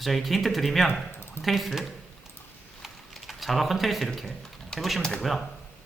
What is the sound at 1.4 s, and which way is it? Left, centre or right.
Speech, centre.